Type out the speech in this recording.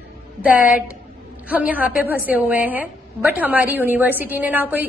That हम यहाँ पे फंसे हुए हैं, बट हमारी यूनिवर्सिटी ने ना कोई।